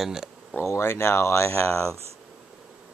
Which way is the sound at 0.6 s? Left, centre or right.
Left.